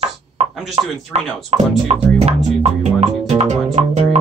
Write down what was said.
I'm just doing three notes. 1, 2, 3, 1, 2, 3, 1, 2, 3, 1, 2, 3.